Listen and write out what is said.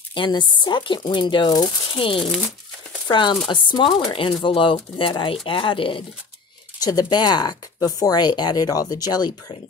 And the second window came from a smaller envelope that I added to the back before I added all the Gelli prints.